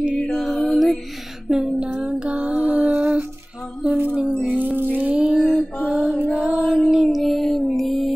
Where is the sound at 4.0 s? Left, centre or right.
Right.